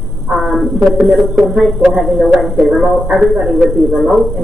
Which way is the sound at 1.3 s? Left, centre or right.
Centre.